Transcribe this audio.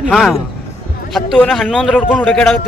ಹಾಂ, 10 11 ಹಿಡ್ಕೊಂಡು ಹುಡುಕಾಡಕತ್ತೀವಿ.